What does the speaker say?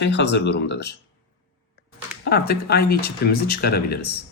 Hazır durumdadır. Artık ID çipimizi çıkarabiliriz.